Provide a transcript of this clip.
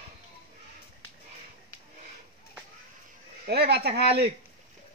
এই বাচ্চা খালিক।